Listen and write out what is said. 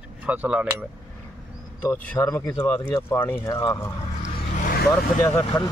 फसल आने में। तो शर्म की बात की जब पानी है, आहा, बर्फ जैसा ठंडा।